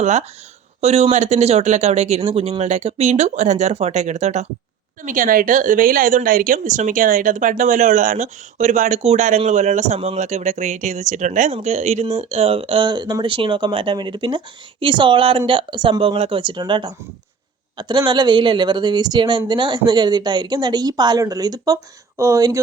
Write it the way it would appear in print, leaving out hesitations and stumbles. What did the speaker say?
ഒരു മരത്തിന്റെ ചോട്ടിലൊക്കെ അവിടേക്ക് ഇരുന്ന് കുഞ്ഞുങ്ങളുടെയൊക്കെ വീണ്ടും ഒരു 5-6 ഫോട്ടോയൊക്കെ എടുത്തു കേട്ടോ. വിശ്രമിക്കാനായിട്ട് വെയിലായതുകൊണ്ടായിരിക്കും വിശ്രമിക്കാനായിട്ട് അത് പണ്ട് മുതലേ ഉള്ളതാണ്. ഒരുപാട് കൂടാരങ്ങൾ പോലെയുള്ള സംഭവങ്ങളൊക്കെ ഇവിടെ ക്രിയേറ്റ് ചെയ്ത് വെച്ചിട്ടുണ്ട്. നമുക്ക് ഇരുന്ന് നമ്മുടെ ക്ഷീണമൊക്കെ മാറ്റാൻ വേണ്ടിയിട്ട്. പിന്നെ ഈ സോളാറിന്റെ സംഭവങ്ങളൊക്കെ വെച്ചിട്ടുണ്ട് കേട്ടോ. അത്രയും നല്ല വെയിലല്ലേ, വെറുതെ വേസ്റ്റ് ചെയ്യണം എന്തിനാ എന്ന് കരുതിയിട്ടായിരിക്കും. ദാണ്ടെ ഈ പാലമുണ്ടല്ലോ, ഇതിപ്പം എനിക്ക്.